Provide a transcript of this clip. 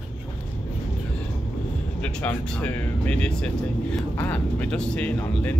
The tram to Media City, and we just seen on Lynn.